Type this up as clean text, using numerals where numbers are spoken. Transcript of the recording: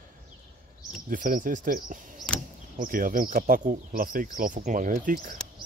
Diferența este, ok, avem capacul la fake, l-au făcut magnetic.